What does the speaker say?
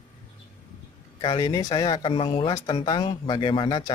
Kali ini saya akan mengulas tentang bagaimana